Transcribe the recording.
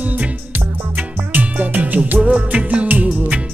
Got to work to do.